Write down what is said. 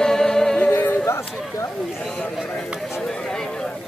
Y de básica.